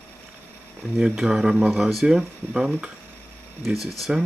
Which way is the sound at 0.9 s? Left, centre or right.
Centre.